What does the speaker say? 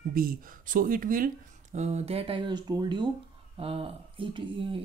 B. So it will that I was told you, it.